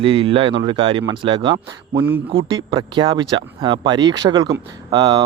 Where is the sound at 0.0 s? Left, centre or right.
Right.